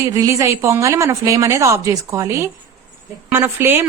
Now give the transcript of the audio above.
Release అయిపోగానే మన flame అనేది ఆఫ్ చేసుకోవాలి. మన ఫ్లేమ్.